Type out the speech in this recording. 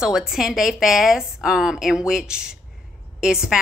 So a 10-day fast in which is found.